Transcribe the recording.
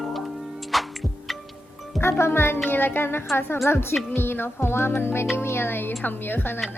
อ่ะประมาณนี้แล้วกันนะคะสำหรับคลิปนี้เนาะเพราะว่ามันไม่ได้มีอะไรทำเยอะขนาดนั้น